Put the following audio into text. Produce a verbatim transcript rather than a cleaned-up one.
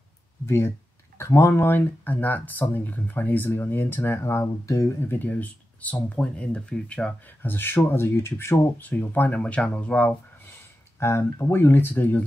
via command line, and that's something you can find easily on the internet, and I will do a video some point in the future as a short, as a YouTube short, so you'll find it on my channel as well. Um, but what you'll need to do, you'll